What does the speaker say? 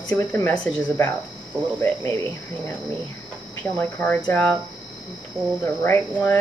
See what the message is about a little bit, maybe. Hang on, let me peel my cards out and pull the right one.